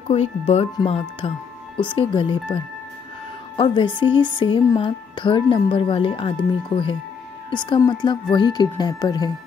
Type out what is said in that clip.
को एक bird mark था उसके गले पर, और वैसे ही same mark third number वाले आदमी को है। इसका मतलब वही किडनैपर है।